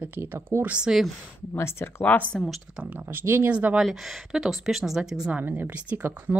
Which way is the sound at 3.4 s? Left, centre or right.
Right.